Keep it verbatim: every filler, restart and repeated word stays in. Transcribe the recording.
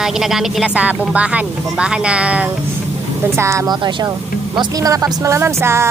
Ginagamit nila sa bombahan, bombahan ng dun sa motor show. Mostly mga paps, mga mams, uh,